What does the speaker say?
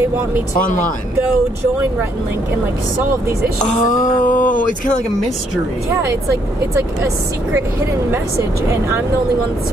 They want me to online go join Rhett and Link and like solve these issues. Oh, it's kind of like a mystery. Yeah, it's like a secret hidden message, and I'm the only one that's